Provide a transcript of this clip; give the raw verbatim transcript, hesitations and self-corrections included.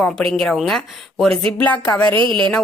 அப்படிங்கிறவங்க ஒரு Ziploc cover இல்லைன்னா.